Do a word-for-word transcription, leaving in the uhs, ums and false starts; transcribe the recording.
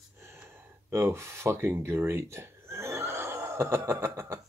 Oh, fucking great.